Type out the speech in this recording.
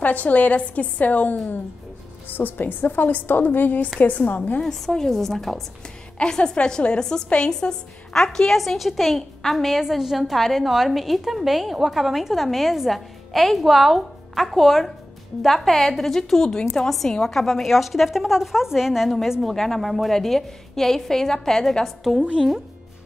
Prateleiras que são suspensas. Eu falo isso todo vídeo e esqueço o nome. É só Jesus na causa. Essas prateleiras suspensas. Aqui a gente tem a mesa de jantar enorme e também o acabamento da mesa é igual à cor da pedra, de tudo. Então, assim, o acabamento, eu acho que deve ter mandado fazer, né, no mesmo lugar, na marmoraria, e aí fez a pedra, gastou um rim.